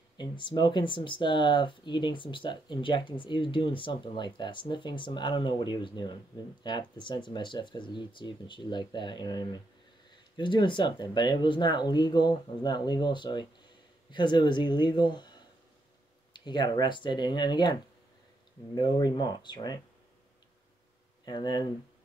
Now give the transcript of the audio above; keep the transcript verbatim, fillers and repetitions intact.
And smoking some stuff, eating some stuff, injecting, he was doing something like that, sniffing some, I don't know what he was doing. I have to censor my stuff because of YouTube and shit like that, you know what I mean? He was doing something, but it was not legal. It was not legal, so he, because it was illegal, he got arrested, and, and again, no remorse, right? And then